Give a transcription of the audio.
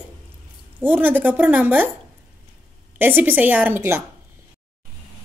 ஊறினதுக்கப்புறம் நம்ம ரெசிபி செய்ய ஆரம்பிக்கலாம்.